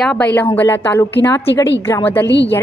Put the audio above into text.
ಬೈಲಹೊಂಗಲ ತಾಲೂಕಿನ ತಿಗಡಿ ಗ್ರಾಮದಲ್ಲಿ.